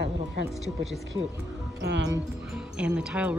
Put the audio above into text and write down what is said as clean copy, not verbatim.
That little front stoop, which is cute. And the tile